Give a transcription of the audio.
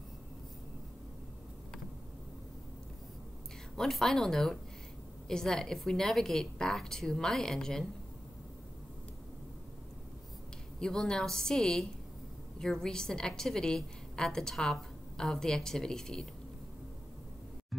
One final note is that if we navigate back to MyEngine, you will now see your recent activity at the top of the activity feed.